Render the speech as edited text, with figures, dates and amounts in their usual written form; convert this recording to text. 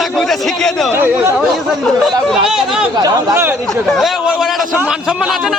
শিখিয়ে দাও। মান সম্মান আছে না।